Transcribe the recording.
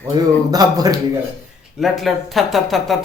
अयो, धाप भरली गाड्या. लट लट थर थर थर थर.